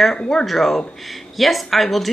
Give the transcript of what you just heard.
Wardrobe. Yes, I will do.